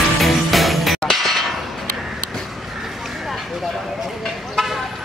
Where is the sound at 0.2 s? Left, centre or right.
Centre.